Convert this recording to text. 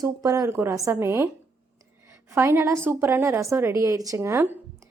சூப்பராக இருக்கும் ரசமே. ஃபைனலாக சூப்பரான ரசம் ரெடி ஆயிடுச்சுங்க.